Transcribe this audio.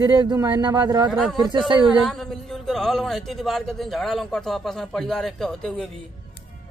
धीरे एक दो महीना बाद रहत रहत फिर से सही हो जाए। आराम से मिलजुल के रहल, इतनी बात करते झगड़ा लोग करते आपस में परिवार एक के होते हुए भी।